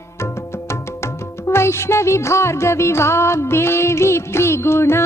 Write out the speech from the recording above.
Vaishnavi Bhargavi Vagdevi Triguna.